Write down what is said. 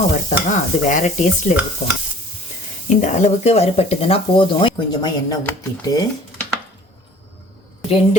வறுத்தா தான் அது வேறு டேஸ்ட்டில் இருக்கும். இந்த அளவுக்கு வறுபட்டதுன்னா போதும். கொஞ்சமாக எண்ணெய் ஊற்றிட்டு 2